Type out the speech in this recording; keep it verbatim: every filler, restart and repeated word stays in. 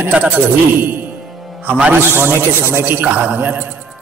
तथ्य ही हमारी सोने के समय की कहानियां थी।